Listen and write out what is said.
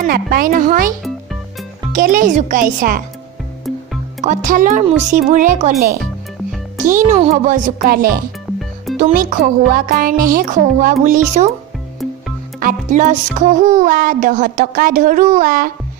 নাপায় নহয়, কেলেই জোকাইছা? কঁঠালৰ মুচিবোৰে ক'লে, কিনো হ'ব জোকালে, তুমি খহোৱা কাৰণেহে খহুৱা বুলিছোঁ। আটলচ খহুৱা, 10 টকা ধৰুৱা।